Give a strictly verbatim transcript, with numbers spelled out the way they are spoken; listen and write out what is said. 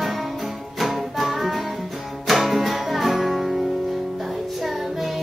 Bye Bye Bye ต่อให้เธอไม่